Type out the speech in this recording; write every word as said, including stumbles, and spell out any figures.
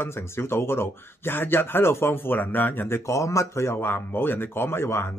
檳城小島嗰度，日日喺度放負能量，人哋講乜佢又話唔好，人哋講乜又話人。